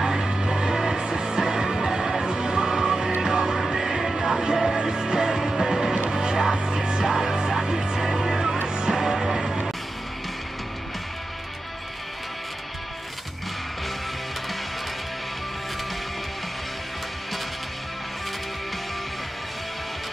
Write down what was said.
It's a sickness moving over me, and I can't escape it. Casting shadows I continue to shape.